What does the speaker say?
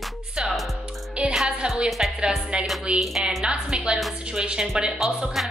So it has heavily affected us negatively, and not to make light of the situation, but it also kind of